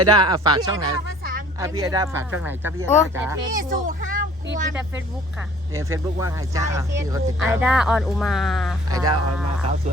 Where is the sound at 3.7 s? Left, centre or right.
Right.